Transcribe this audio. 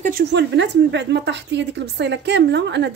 كتشوفوا البنات من بعد ما طاحت ليا ديك البصيله كاملة، أنا.